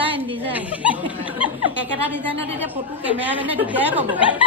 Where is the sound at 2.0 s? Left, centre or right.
Centre.